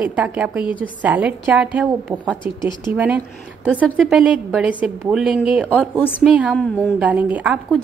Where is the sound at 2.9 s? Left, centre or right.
Centre.